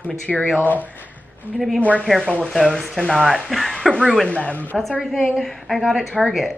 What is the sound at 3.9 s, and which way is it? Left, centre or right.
Speech, centre.